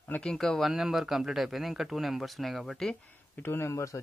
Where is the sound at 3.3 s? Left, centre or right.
Left.